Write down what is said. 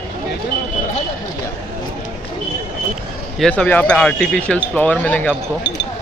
ये सब यहाँ पे आर्टिफिशियल फ्लावर मिलेंगे आपको।